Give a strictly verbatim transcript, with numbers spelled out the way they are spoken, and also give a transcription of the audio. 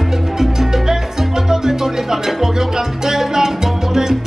Ese cuento de Tonita le cogió candela por.